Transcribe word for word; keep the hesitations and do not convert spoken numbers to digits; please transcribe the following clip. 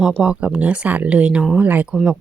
พอๆกับเนื้อสัตว์เลยเนาะหลายคนบอก